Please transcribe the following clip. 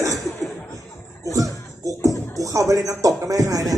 กูเข้าไปเล่นน้ำตกกันแม่งไงเนี่ย